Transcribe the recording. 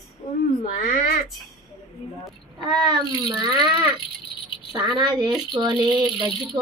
ఉమ్మా అమ్మా స్నానా చేసుకొని బజ్జి.